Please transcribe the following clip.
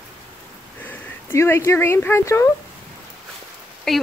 Do you like your rain poncho? Are you